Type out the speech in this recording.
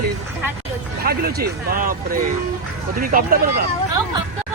10 किलोची. 10 किलोची? बापरे! मग तुम्ही कापता पण का? हो, कापतो.